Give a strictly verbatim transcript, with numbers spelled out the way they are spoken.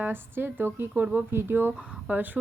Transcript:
আসছে। তো কি করব, ভিডিও।